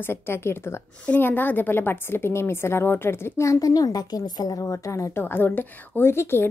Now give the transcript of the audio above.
സെറ്റാക്കി എടുത്തത്. പിന്നെ ഞാൻ എന്താ അതേപോലെ ബഡ്സിൽ പിന്നെ മിസലർ വാട്ടർ എടുത്തിട്ട് ഞാൻ തന്നെ ഉണ്ടാക്കിയ മിസലർ വാട്ടറാണ് കേട്ടോ. അതുകൊണ്ട് ഒരു കേട്.